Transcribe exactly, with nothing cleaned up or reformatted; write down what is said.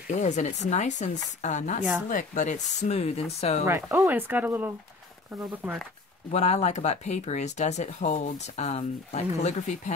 Is, and it's nice and uh, not Yeah. slick, but it's smooth. And so, Right. Oh, and it's got a little, a little bookmark. What I like about paper is, does it hold um, like Mm-hmm. calligraphy pen?